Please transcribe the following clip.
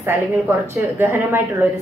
അല്ലെങ്കിൽ കുറച്ച് ഗഹനമായിട്ടുള്ള ഒരു